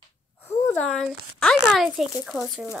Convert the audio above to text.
Hold on, I gotta take a closer look.